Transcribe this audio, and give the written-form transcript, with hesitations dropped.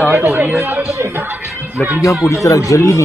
Start हो रही है, लकड़ियाँ पूरी तरह जली।